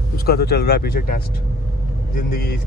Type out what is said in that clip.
उसका तो चल रहा है पीछे टेस्ट ज़िंदगी।